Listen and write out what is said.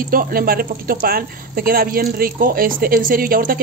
Le embarré poquito pan, te queda bien rico, en serio, y ahorita que